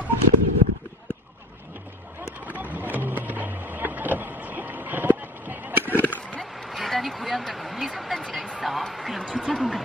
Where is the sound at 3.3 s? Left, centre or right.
Right.